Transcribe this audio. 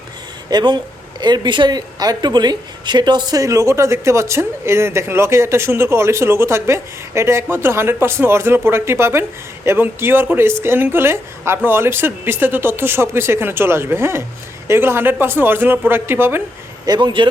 এবং এর বিষয় আরেকটু বলি, সেটা হচ্ছে এই লোগোটা দেখতে পাচ্ছেন, এই দেখেন লকে একটা সুন্দর করে অলিভসের লোগো থাকবে। এটা একমাত্র 100% অরিজিনাল প্রোডাক্টই পাবেন এবং QR code scanning করলে আপনার অলিভসের বিস্তারিত তথ্য সব কিছু এখানে চলে আসবে। হ্যাঁ, এগুলো 100% অরিজিনাল প্রোডাক্টই পাবেন এবং যেরকম।